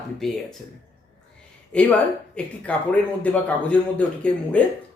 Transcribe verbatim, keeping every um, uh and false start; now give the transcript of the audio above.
আপনি পেয়ে গেছেন। এইবার একটি কাপড়ের মধ্যে বা কাগজের মধ্যে ওটিকে মুড়ে।